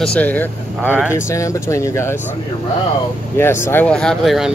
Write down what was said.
Sit here. All right. Keep standing in between you guys. Run your mouth. Yes, I will happily run.